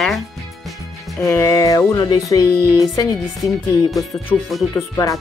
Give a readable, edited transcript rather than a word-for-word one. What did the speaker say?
È uno dei suoi segni distintivi, questo ciuffo tutto sparato.